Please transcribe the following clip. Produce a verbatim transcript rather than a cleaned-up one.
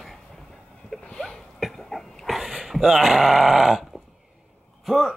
Ah!